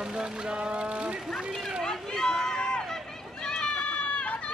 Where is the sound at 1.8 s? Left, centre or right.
Centre.